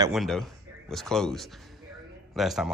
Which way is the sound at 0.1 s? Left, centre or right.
Centre.